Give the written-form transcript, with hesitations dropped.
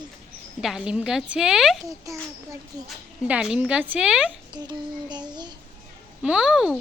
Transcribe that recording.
ডালিম গাছে, ডালিম গাছে মৌ।